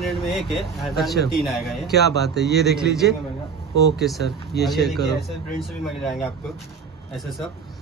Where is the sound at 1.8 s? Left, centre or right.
Left.